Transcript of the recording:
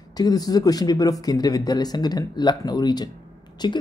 ठीक है, this is a question paper of Kendriya Vidyalaya Sangathan Lucknow region. ठीक है।